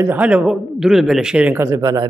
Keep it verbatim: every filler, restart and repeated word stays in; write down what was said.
Hala duruyor böyle şeylerin kazı böyle.